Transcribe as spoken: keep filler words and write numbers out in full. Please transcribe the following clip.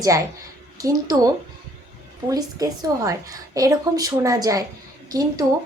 যায়, কিন্তু পুলিশ কেসও হয়, এরকম শোনা যায়, কিন্তু।